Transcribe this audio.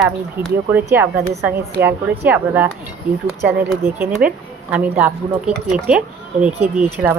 আমি ভিডিও করেছি, আপনাদের সঙ্গে শেয়ার করেছি, আপনারা ইউটিউব চ্যানেলে দেখে নেবেন। আমি ডাবগুলোকে কেটে রেখে দিয়েছিলাম।